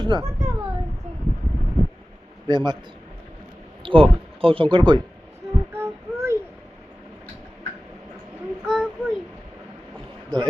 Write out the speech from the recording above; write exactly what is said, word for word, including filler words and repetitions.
না। নে মাত, ক ক, শঙ্কর কই? শঙ্কর কই? শঙ্কর কই? দাঁড়া।